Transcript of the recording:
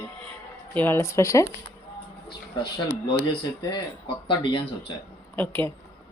ఇవాళ special? Special blouses అయితే కొత్త డిజైన్స్ వచ్చాయి. ఓకే.